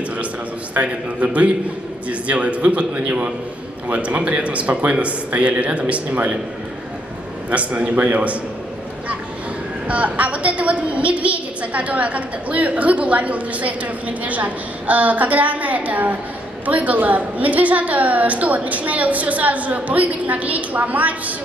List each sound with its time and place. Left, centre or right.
0.7 s a woman's voice: right
7.4 s a woman's voice: right
9.8 s a woman's voice: right